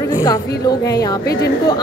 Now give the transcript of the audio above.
काफ़ी लोग हैं यहाँ पे जिनको।